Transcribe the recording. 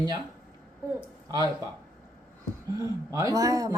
있냐? 응. 아, 해봐. 많이 와.